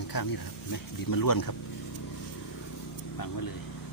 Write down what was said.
ข้างนี้นะครับเห็นไหมดินมันร่วนครับ ฝังไว้เลย